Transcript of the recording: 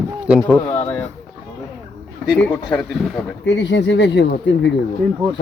3 foot. 3 foot, 3.5 foot হবে। 30 ইঞ্চি বেশি হবো, 3 ফিট হবো। 3 ফুট।